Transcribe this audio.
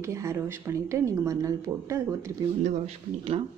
Hair wash பண்ணிவிட்டு நீங்கள் மறுநாள் போட்டு அதுக்கப்புறம் திருப்பி வந்து வாஷ் பண்ணிக்கலாம்.